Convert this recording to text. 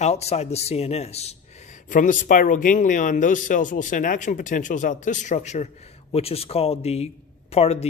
Outside the CNS. From the spiral ganglion, those cells will send action potentials out this structure, which is called the part of the